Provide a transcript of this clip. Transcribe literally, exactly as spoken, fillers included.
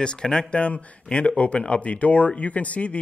Disconnect them and open up the door, you can see the